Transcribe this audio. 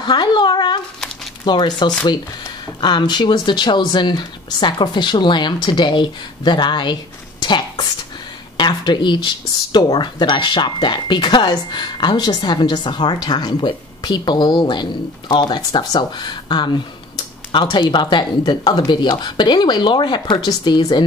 Hi, Laura. Laura is so sweet. She was the chosen sacrificial lamb today that I text after each store that I shopped at, because I was just having just a hard time with people and all that stuff. So I'll tell you about that in the other video. But anyway, Laura had purchased these, and